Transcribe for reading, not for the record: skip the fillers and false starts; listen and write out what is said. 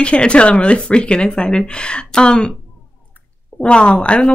You can't tell I'm really freaking excited. Wow, I don't know.